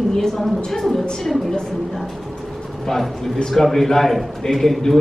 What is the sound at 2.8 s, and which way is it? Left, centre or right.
A woman's voice, centre.